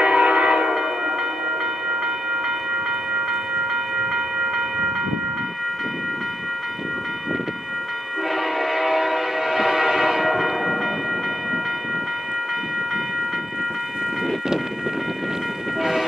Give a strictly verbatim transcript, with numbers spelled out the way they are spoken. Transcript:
(no speech)